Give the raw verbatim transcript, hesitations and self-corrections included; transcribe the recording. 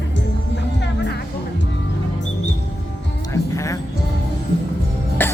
ฮะ